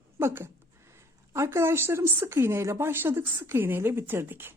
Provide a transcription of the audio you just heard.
Bakın arkadaşlarım, sık iğne ile başladık, sık iğne ile bitirdik.